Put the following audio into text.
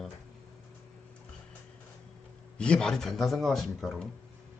이게 말이 된다 생각하십니까, 여러분?